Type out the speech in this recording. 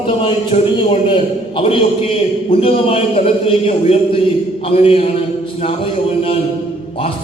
മായി ചൊരിഞ്ഞുകൊണ്ട് അവരെയൊക്കെ ഉന്നതമായ തലത്തിലേക്ക് ഉയർത്തി. അങ്ങനെയാണ് സ്നാപക യോഹന്നാൻ.